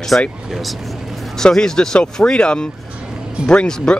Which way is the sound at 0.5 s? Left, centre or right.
Centre.